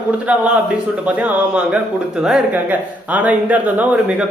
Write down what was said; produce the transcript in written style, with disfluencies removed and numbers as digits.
கொடுத்துட்டாங்களா அப்படின்னு சொல்லிட்டு பார்த்தீங்கன்னா ஆமாங்க, கொடுத்துதான் இருக்காங்க. ஆனா இந்த இடத்துல தான் ஒரு மிக